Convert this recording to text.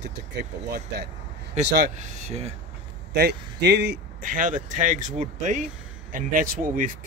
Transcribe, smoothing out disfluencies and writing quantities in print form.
To keep it like that. So yeah, they how the tags would be, and that's what we've